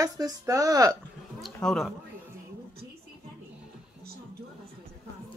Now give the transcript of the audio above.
That's the stuck. Hold up.